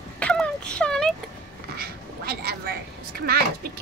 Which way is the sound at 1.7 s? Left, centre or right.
Right.